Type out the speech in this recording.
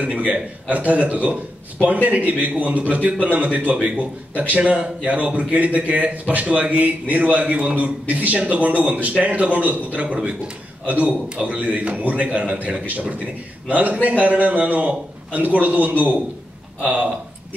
ನಿಮಗೆ ಅರ್ಥ ಆಗತ್ತದು. ಸ್ಪಾಂಟೇನಿಟಿ ಬೇಕು, ಒಂದು ಪ್ರತ್ಯುತ್ಪನ್ನ ಮತಿತ್ವ ಬೇಕು. ತಕ್ಷಣ ಯಾರೋ ಒಬ್ರು ಕೇಳಿದ್ದಕ್ಕೆ ಸ್ಪಷ್ಟವಾಗಿ ನೇರವಾಗಿ ಒಂದು ಡಿಸಿಷನ್ ತಗೊಂಡು ಒಂದು ಸ್ಟ್ಯಾಂಡ್ ತಗೊಂಡು ಅದಕ್ಕೆ ಉತ್ತರ ಕೊಡಬೇಕು. ಅದು ಅವರಲ್ಲಿ ಇದು ಮೂರನೇ ಕಾರಣ ಅಂತ ಹೇಳಕ್ ಇಷ್ಟಪಡ್ತೀನಿ. ನಾಲ್ಕನೇ ಕಾರಣ ನಾನು ಅಂದ್ಕೊಳ್ಳೋದು ಒಂದು.